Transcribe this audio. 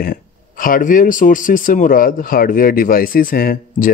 हैं। Hardware resources से मुराद hardware devices हैं।